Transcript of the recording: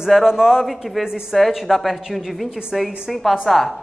0 a 9, que vezes 7 dá pertinho de 26 sem passar.